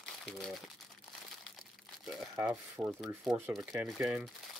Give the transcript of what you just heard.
The half or three-fourths of a candy cane.